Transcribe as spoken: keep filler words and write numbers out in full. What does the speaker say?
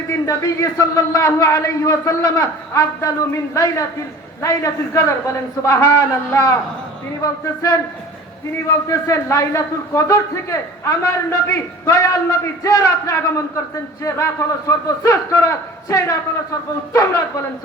নবী সাল্লাল্লাহু আলাইহি ওয়াসাল্লাম আফদালু মিন লাইলাতিল লাইলাতুল কদর। বলেন সুবহানাল্লাহ। তিনি বলতেছেন তিনি বলতেছেন লাইলাতুল কদর থেকে আমার নবী, দয়াল নবী যে রাত্রে আগমন করছেন, সে রাত হলো সর্বশ্রেষ্ঠ রাত, সেই রাত হলো সর্বোত্তম রাত। বলেন।